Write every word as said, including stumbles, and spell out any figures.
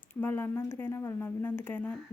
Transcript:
వాళ్ళు అన్నందుకైనా, వాళ్ళు నవ్వినందుకైనా.